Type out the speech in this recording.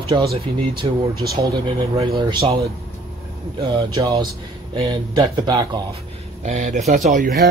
Jaws if you need to, or just hold it in regular solid jaws and deck the back off. And if that's all you have,